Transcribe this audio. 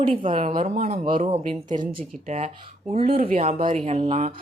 வருமானம் வரும் அப்படின்னு தெரிஞ்சுக்கிட்ட உள்ளூர் வியாபாரிகள்லாம்.